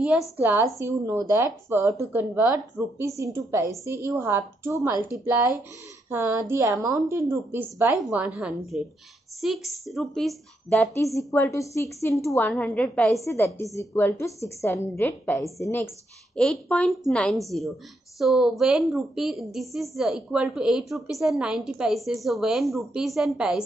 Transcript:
Previous class you know that to convert rupees into paise you have to multiply the amount in rupees by 100. 6 rupees, that is equal to 6 into 100 paise, that is equal to 600 paise. Next, 8.90. So when rupee, this is equal to 8 rupees and 90 paise. So when rupees and paise